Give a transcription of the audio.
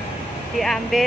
Diambil.